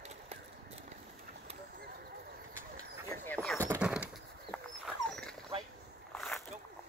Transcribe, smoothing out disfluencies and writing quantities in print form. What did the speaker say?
Here, Sam, here. Right. Go.